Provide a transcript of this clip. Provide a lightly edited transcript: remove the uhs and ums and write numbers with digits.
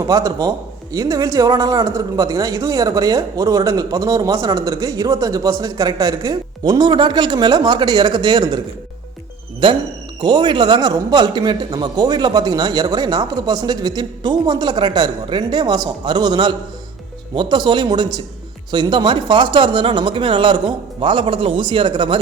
பார்த்துருப்போம். இந்த வீழ்ச்சி எவ்வளோ நாளாக நடந்திருக்குன்னு பார்த்தீங்கன்னா இதுவும் ஏறக்குறைய ஒரு வருடங்கள் 11 மாதம் நடந்திருக்கு. 25% கரெக்டாக இருக்குது. 300 நாட்களுக்கு மேலே மார்க்கெட் இறக்கத்தே இருந்திருக்கு. தென் கோவிடில் தாங்க ரொம்ப அல்டிமேட். நம்ம கோவிடில் பார்த்தீங்கன்னா ஏறக்குறைய 40% வித்தின் 2 மந்தில் கரெக்டாக இருக்கும். 2 மாதம் 60 நாள் மொத்த சோழியும் முடிஞ்சுச்சு. ஸோ இந்த மாதிரி ஃபாஸ்ட்டாக இருந்ததுன்னா நமக்குமே நல்லாயிருக்கும். வாழைப்பழத்தில் ஊசியாக இருக்கிற மாதிரி.